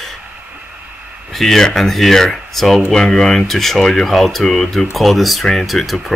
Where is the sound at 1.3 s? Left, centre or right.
Centre.